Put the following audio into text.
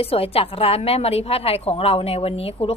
สวยๆจากร้านแม่มารีผ้าไทยของเราในวันนี้คุณลูก